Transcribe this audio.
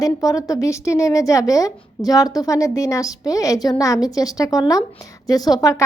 দিন পরে তো বৃষ্টি নেমে যাবে, ঝড় তুফানের দিন আসবে, এই জন্য আমি চেষ্টা করলাম যে সোফার।